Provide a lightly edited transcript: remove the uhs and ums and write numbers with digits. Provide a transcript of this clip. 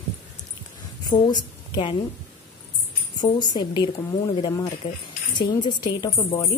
Force எப்படி இருக்கும்? மூணு விதமாக இருக்குது. Change state of a body.